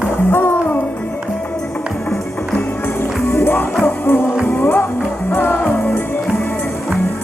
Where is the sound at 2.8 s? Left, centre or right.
Left.